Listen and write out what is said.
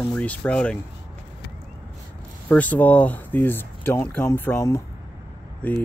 Resprouting. First of all, these don't come from the